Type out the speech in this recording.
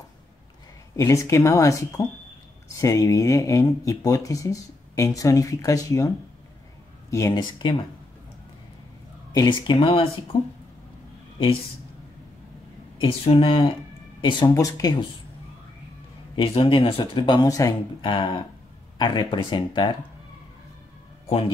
El esquema básico se divide en hipótesis, en zonificación y en esquema. El esquema básico son bosquejos, es donde nosotros vamos a representar con